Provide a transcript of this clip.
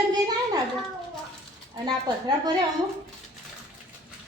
જઈને આવ્યા ને આપણે. અને આ પથરા ભર્યા અમુક.